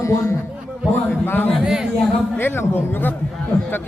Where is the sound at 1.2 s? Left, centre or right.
Left.